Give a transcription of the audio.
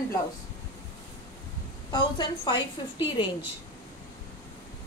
Blouse 1550 range.